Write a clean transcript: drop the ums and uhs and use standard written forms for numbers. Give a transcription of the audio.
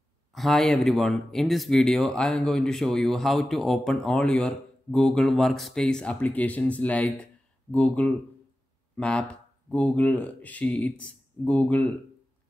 Hi everyone, in this video I am going to show you how to open all your Google Workspace applications like Google Map, Google Sheets, Google